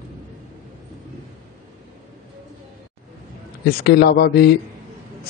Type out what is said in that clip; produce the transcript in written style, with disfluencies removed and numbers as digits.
इसके अलावा भी।